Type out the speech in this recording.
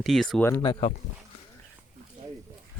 ที่สวนนะครับ